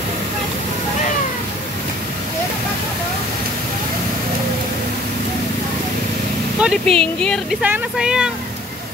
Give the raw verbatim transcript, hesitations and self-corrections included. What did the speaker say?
Kok di pinggir? Di sana sayang.